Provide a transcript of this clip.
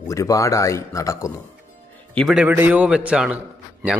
ഒരുപാടായി നടക്കുന്നു. ഇവിടെവിടെയോ വെച്ചാണ്.